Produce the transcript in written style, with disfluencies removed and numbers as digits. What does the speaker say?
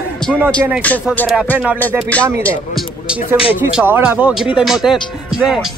Tú no tienes exceso de rap, no hables de pirámide. Hice un hechizo, ahora vos grita Imhotep. Ve.